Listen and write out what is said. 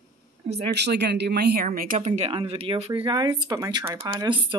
I was actually going to do my hair, makeup, and get on video for you guys, but my tripod is still